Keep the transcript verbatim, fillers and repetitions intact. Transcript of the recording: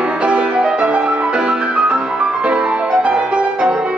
(no speech)